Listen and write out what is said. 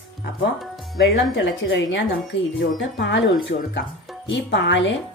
അപ്പോൾ വെള്ളം തിളച്ചു കഴിഞ്ഞാൽ നമുക്ക് ഇതിലോട്ട് പാൽ ഒഴിച്ചു കൊടുക്കാം. ഈ പാല്